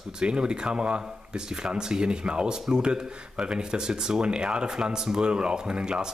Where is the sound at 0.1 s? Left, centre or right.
Right.